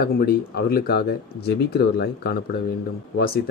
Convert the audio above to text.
ஆகும்படி அவர்களுக்காக ஜெபிக்கிறவர்களாய் காணப்பட வேண்டும். வாசித்த.